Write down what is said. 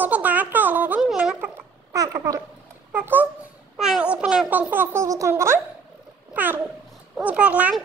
எது டார்க்காக எழுதுதுன்னு நம்ம பார்க்க போகிறோம். ஓகே, வாங்க இப்போ நான் பென்சிலை சீவிட்டு வந்துடுறேன். பாருங்க, இப்போ ஒரு லாங்.